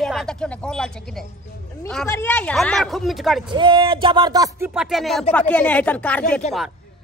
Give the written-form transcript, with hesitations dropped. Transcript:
देखियौ ने गलल छै कि नहि। मिठगर या हमर खूब मिठगर छै। ए जबरदस्ती पटेने पकेने है कन कारपेट पर।